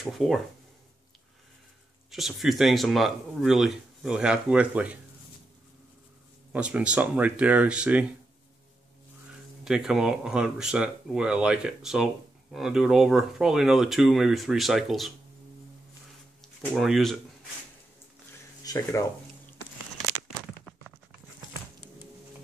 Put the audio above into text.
Before. Just a few things I'm not really, really happy with. Like, must have been something right there, you see. It didn't come out 100% the way I like it. So we're going to do it over, probably another 2, maybe 3 cycles. But we're going to use it. Check it out.